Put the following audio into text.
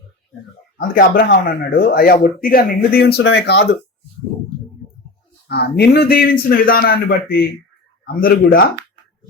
అందుకే అబ్రహాం అన్నాడు, అయ్యా ఒట్టిగా నిన్ను దీవించడమే కాదు, నిన్ను దీవించిన విధానాన్ని బట్టి అందరూ కూడా.